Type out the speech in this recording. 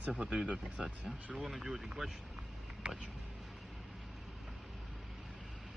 Це фото-відеофіксація. Червоний діодик, бачите? Бачу.